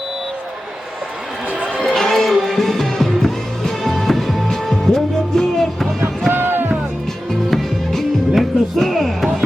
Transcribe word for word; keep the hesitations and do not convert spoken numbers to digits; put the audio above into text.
고명준 랜더스.